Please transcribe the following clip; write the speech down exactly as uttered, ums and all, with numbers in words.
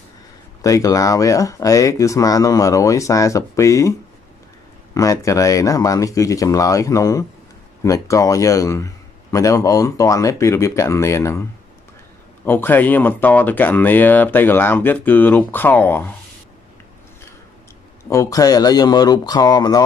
ផ្ទៃក្រឡាវា A គឺស្មើនឹងមួយរយសែសិបពីរម៉ែត្រការ៉េណាបាទនេះគឺជាចម្លើយក្នុងចំណុចកយើងមិនដែរបងប្អូនតន់ទេពីរបៀបគណនាហ្នឹង។ OK យើងបន្តទៅគណនាផ្ទៃក្រឡាមួយទៀតគឺរូបខ។ OK ឥឡូវយើងមើលរូបខម្ដង។